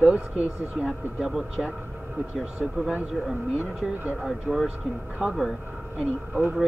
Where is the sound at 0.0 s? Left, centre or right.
Right.